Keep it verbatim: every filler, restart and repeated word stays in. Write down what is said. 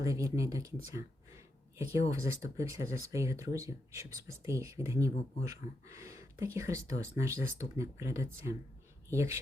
Але вірний до кінця. Як Іов заступився за своїх друзів, щоб спасти їх від гніву Божого, так і Христос, наш заступник перед Отцем. І якщо